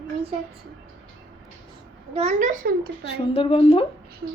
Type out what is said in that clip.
মিশাচ্ছি। গন্ধ শুনতে পাই। সুন্দর গন্ধ।